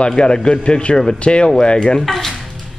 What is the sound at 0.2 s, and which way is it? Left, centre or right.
Speech, left.